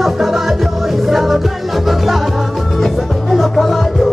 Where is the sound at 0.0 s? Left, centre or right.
Centre.